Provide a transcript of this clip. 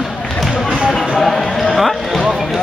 Huh?